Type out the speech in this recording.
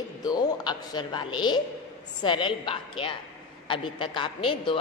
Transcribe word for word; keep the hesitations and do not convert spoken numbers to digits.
दो अक्षर वाले सरल वाक्य। अभी तक आपने दो।